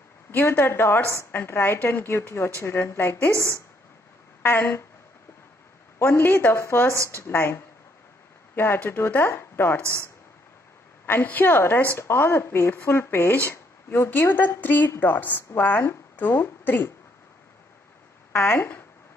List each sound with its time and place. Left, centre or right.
0.3 s a woman's voice: left
3.3 s a woman's voice: left
4.4 s speech: left
5.9 s speech: left
11.1 s speech: left
18.3 s speech: left